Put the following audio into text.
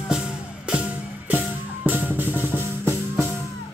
(no speech)